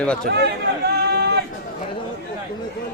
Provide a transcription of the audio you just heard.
বাচ্চাটা।